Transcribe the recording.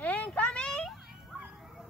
Incoming!